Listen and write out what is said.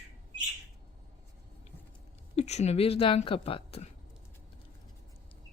Üçünü birden kapattım.